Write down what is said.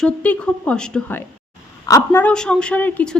সত্যিই খুব কষ্ট হয়। আপনারাও সংসারের কিছু।